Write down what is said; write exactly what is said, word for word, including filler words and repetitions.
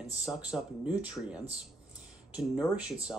And sucks up nutrients to nourish itself.